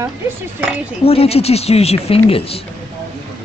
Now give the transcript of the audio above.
This is easy. Why don't you just use your fingers?